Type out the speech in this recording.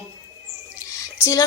ചിലർ.